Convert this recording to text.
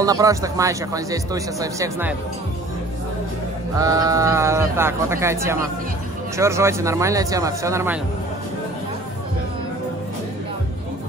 На прошлых матчах, он здесь тусится, всех знает. Так, вот такая тема. Чё ржете? Нормальная тема, все нормально.